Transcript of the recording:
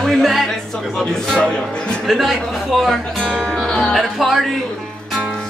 We met the night before at a party.